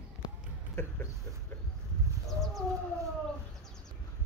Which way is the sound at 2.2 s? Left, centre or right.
Centre.